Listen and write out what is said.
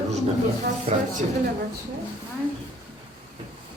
Różne frakcje. Wylewać się.